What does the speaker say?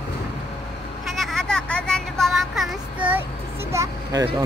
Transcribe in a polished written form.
Hani az önce babam konuştuğu kişi de. Evet.